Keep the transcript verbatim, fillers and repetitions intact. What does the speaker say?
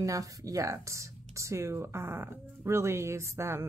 Enough yet to uh, really use them.